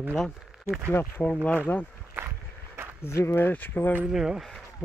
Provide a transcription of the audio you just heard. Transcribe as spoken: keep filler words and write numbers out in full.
Bu platformlardan zirveye çıkılabiliyor.